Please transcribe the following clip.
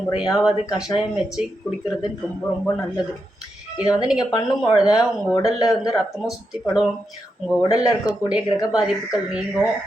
முறையாவது கஷாயம் வச்சு குடிக்கிறது ரொம்ப ரொம்ப நல்லது. இதை வந்து நீங்கள் பண்ணும்பொழுது உங்கள் உடலில் வந்து ரத்தமும் சுத்திப்படும், உங்கள் உடலில் இருக்கக்கூடிய கிரக பாதிப்புகள் நீங்கும்.